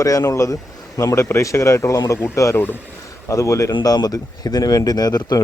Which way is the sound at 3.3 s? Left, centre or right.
Left.